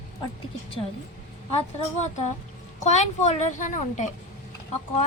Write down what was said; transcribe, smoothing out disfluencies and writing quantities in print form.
అతికించాలి. ఆ తర్వాత coin folders అని ఉంటాయి. ఆ.